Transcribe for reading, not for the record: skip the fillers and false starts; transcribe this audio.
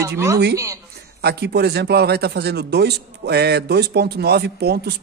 Diminuir. Aqui, por exemplo, ela vai estar fazendo 2,9 pontos.